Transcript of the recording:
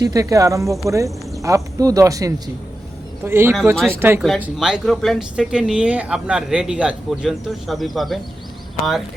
থেকে আরম্ভ করে আপ টু 10 ইঞ্চি। তো এই প্রচেষ্টাই করছি। মাইক্রো প্ল্যান্টস থেকে নিয়ে আপনার রেডি গাছ পর্যন্ত সবই পাবেন। আর